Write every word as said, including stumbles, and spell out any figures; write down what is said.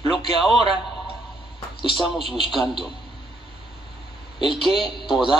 Lo que ahora estamos buscando, el que podamos.